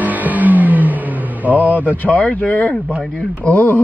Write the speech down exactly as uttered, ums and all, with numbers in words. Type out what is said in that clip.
Oh, the Charger behind you. Oh.